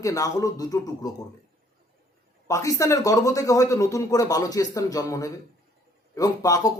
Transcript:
না হলেও দুটো টুকরো করবে। পাকিস্তানের গর্ভ থেকে হয়তো নতুন করে বালুচিস্তান জন্ম নেবে এবং পাক।